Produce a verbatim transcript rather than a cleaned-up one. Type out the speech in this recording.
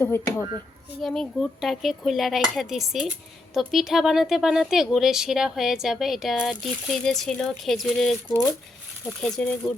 হইতে হবে। আমি গুড়টাকে খুলে রাইখা দিছি। তো পিঠা বানাতে বানাতে গুড়ের শিরা হয়ে যাবে। এটা ডিপ ফ্রিজে ছিল খেজুরের গুড়, তো খেজুরের গুড়।